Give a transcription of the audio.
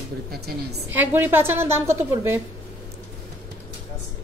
এক ভরি 5 আনার দাম কত পড়বে?